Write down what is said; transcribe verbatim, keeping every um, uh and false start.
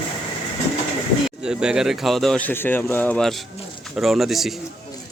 বেগারের খাওয়া দাওয়া শেষে আমরা আবার রওনা দিছি।